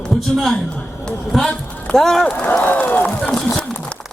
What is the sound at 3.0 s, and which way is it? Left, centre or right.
Speech, centre.